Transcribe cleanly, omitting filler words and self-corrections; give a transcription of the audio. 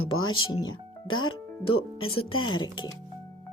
Бачення, дар до езотерики.